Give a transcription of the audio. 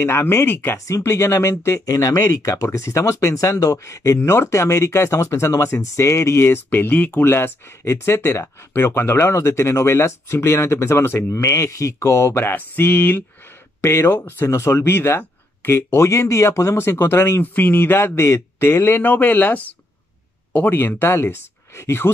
América, simple y llanamente en América, porque si estamos pensando en Norteamérica, estamos pensando más en series, películas, etcétera. Pero cuando hablábamos de telenovelas, simple y llanamente pensábamos en México, Brasil, pero se nos olvida que hoy en día podemos encontrar infinidad de telenovelas orientales. Y